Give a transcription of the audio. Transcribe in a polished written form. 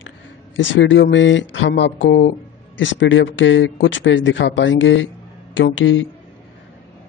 इस वीडियो में हम आपको इस PDF के कुछ पेज दिखा पाएंगे, क्योंकि।